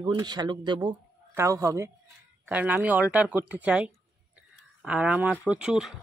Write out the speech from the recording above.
বেগুনি শালুক দেব, তাও হবে, কারণ আমি অল্টার করতে চাই। আর আমার প্রচুর।